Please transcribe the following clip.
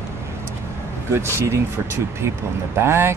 Good seating for two people in the back.